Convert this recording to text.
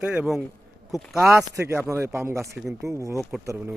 এবং খুব কাছ থেকে আপনারা এই পাম গাছকে কিন্তু উপভোগ করতে পারবেন।